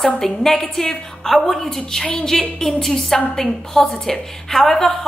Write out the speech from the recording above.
Something negative, I want you to change it into something positive. However